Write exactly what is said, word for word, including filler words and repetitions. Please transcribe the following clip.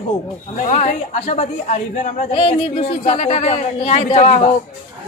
হোক, আমরা এটাই আশাবাদী। আর ইভেন আমরা এই নির্দোষী ছেলেটারে ন্যায় দেওয়া হোক।